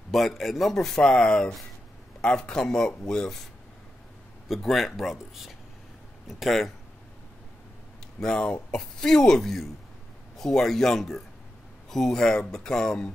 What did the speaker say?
But at number 5, I've come up with the Grant Brothers. Okay? Now, a few of you who are younger, who have become